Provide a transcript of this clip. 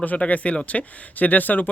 টাকায় সেল হচ্ছে, সেই ড্রেসটার উপর।